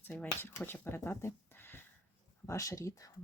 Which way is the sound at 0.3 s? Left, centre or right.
Left.